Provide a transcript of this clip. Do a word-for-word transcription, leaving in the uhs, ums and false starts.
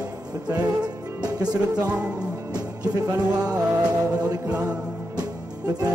Peut-être que c'est le temps qui fait valoir nos déclins. Peut-être.